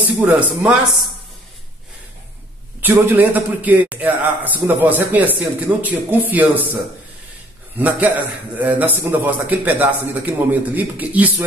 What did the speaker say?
Segurança, mas tirou de letra porque a segunda voz, reconhecendo que não tinha confiança na segunda voz, naquele pedaço ali, naquele momento ali, porque isso.